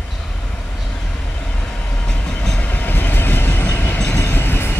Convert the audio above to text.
(no speech)